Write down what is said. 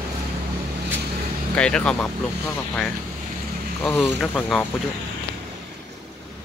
Cây rất là mập luôn, rất là khỏe, có hương rất là ngọt cô chú.